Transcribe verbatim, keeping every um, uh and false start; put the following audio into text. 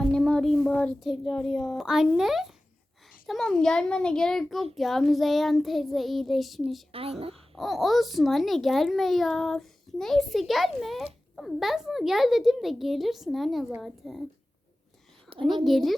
Annemi arayayım bari tekrar ya. Anne? Tamam, gelmene gerek yok ya. Müzeyyen teyze iyileşmiş. Aynen. O, olsun anne, gelme ya. Neyse gelme. Ama ben sana gel dedim de gelirsin anne zaten. Anne gelir.